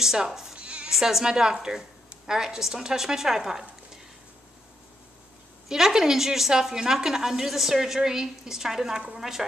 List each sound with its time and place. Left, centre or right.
0.0 s speech: centre
0.6 s bleat: right
0.9 s a woman's voice: centre
5.7 s a woman's voice: centre